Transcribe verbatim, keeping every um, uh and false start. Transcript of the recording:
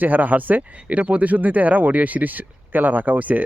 হেরা হারছে, এটার প্রতিশোধ নিতে হেরা ওডিআই সিরিজ খেলা রাখা হয়েছে।